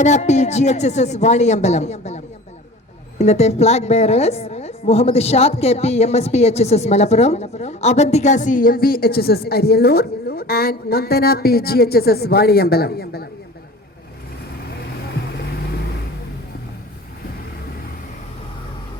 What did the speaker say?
P GHSS Vaniyambalam. ഇന്നത്തെ flag bearers Muhammad Shad KP MSPHSS Malappuram, Avanthika C MVHSS Ariyalur and Nandana P GHSS Vaniyambalam.